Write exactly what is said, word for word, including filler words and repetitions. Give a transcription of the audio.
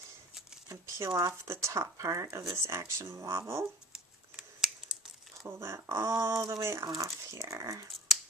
And peel off the top part of this Action Wobble. Pull that all the way off here.